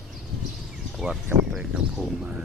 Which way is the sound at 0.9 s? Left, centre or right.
Centre.